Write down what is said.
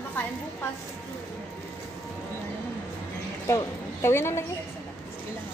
Makain bukas. Tawin na lang eh.